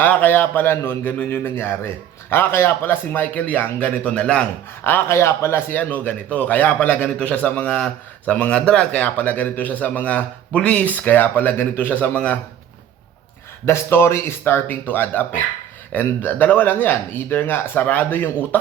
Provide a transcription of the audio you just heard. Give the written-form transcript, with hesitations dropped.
Ah, kaya pala noon ganun yung nangyari. Ah, kaya pala si Michael Yang ganito na lang. Ah, kaya pala si ano ganito. Kaya pala ganito siya sa mga drug, kaya pala ganito siya sa mga police, kaya pala ganito siya sa mga. The story is starting to add up eh. And dalawa lang yan. Either nga sarado yung utak.